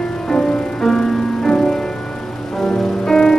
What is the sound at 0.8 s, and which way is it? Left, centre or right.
Music, centre.